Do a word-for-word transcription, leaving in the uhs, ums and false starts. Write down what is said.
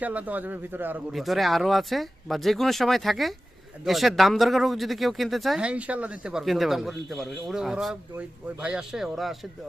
ইনশাআল্লাহ দেওয়া যাবে, ভিতরে আরো গরু আছে। ভিতরে আরো আছে, বা যে কোনো সময় থাকে এসে দাম দরকার যদি কেউ কিনতে চায়। হ্যাঁ, ইনশাআল্লাহ নিতে পারবে, দরদাম কিনতে পারবে। করে নিতে পারবে। ওরা ওরা ওই ওই ভাই আসে, ওরা আসে।